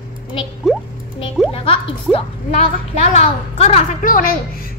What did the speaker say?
Next next แล้วก็ install แล้วเราก็รอสักครู่หนึ่ง